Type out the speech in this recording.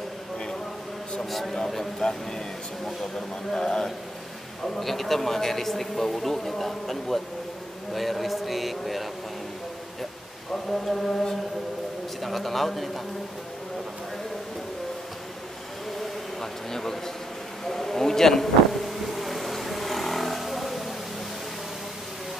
Nih, semoga berkah nih, semoga bermanfaat. Kan kita memakai listrik buat wudhu nyata kan buat bayar listrik, bayar apa ini. Ya. Masjid Angkatan Laut ini, Ta. Kacanya bagus. Mau hujan.